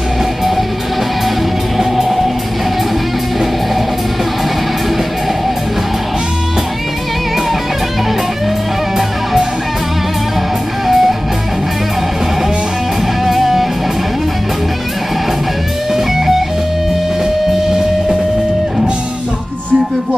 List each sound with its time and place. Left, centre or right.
1.8 s music: centre
8.9 s music: centre
10.9 s music: centre
13.2 s music: centre
15.9 s music: centre